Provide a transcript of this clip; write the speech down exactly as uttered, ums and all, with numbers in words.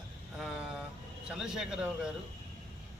ఆ, చంద్రశేఖరరావు గారు.